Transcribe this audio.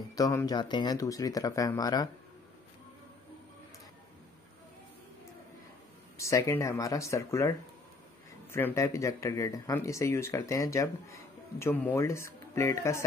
तो हम जाते हैं दूसरी तरफ है हमारा सेकंड है हमारा circular frame type ejector grid. हम इसे यूज़ करते हैं जब जो मोल्ड प्लेट का।